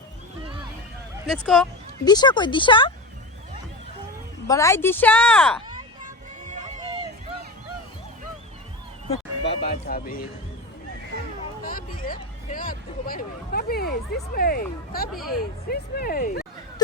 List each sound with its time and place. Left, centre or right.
1.3 s speech: centre
2.0 s speech: centre
4.4 s speech: centre
6.5 s a sound: centre
9.4 s speech: left
11.6 s speech: left
15.1 s speech: centre
15.7 s speech: left